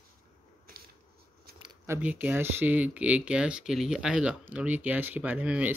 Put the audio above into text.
अब ये कैश के लिए आएगा और ये कैश के बारे में मैं।